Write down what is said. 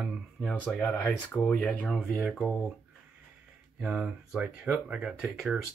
You know, it's like out of high school, you had your own vehicle. You know, it's like, oh, I got to take care of